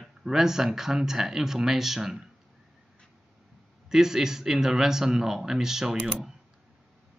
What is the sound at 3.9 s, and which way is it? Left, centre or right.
Speech, centre.